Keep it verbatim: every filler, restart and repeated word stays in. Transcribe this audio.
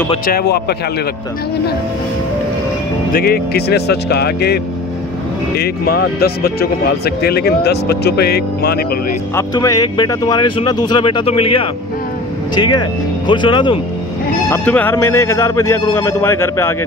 जो बच्चा है वो आपका ख्याल नहीं रखता। ना ना। देखिए, किसी ने सच कहा कि एक माँ दस बच्चों को पाल सकती है, लेकिन दस बच्चों पे एक माँ नहीं पल रही। अब तुम्हें एक बेटा तुम्हारा नहीं सुनना, दूसरा बेटा तो मिल गया, ठीक है, खुश हो ना तुम? अब तुम्हें हर महीने एक हजार रुपये दिया करूंगा मैं तुम्हारे घर पे आके।